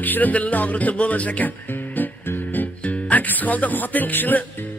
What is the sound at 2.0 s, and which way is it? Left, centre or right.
Speech, left.